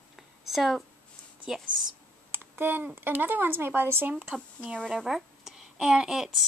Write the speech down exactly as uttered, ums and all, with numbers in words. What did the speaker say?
So, yes. Then another one's made by the same company or whatever, and it's